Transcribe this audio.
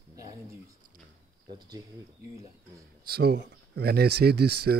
ཨ་ནི་འདི་ཡོད། ད་ལྟོ་མཇལ་ཁ་ཡོད་ག། ཡོད་ལགས། So when I say this